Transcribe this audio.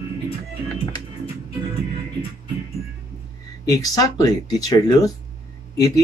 Exactly, Teacher Luth. It